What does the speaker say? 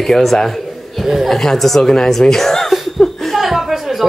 Girls are and how disorganized we are.